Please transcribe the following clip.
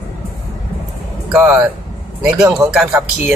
ก็ในเรื่องของการขับขี่